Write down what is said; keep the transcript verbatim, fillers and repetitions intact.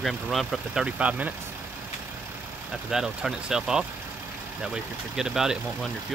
To run for up to thirty-five minutes. After that, it'll turn itself off. That way, if you forget about it, it won't run your fuel.